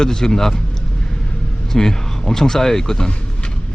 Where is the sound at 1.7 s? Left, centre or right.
Centre.